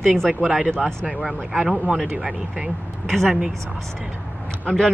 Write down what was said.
Things like what I did last night where I'm like, I don't want to do anything because I'm exhausted. I'm done.